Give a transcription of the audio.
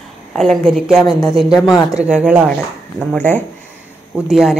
അലങ്കരിക്കാമെന്നതിന്റെ മാതൃകകളാണ് നമ്മുടെ ഉദ്യാന.